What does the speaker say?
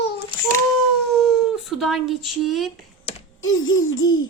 Oo, sudan geçip Ezildi.